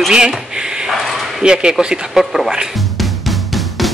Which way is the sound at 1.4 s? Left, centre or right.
Right.